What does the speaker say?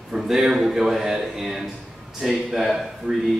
From there, we'll go ahead and take that 3D